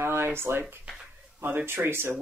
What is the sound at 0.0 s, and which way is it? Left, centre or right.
Speech, right.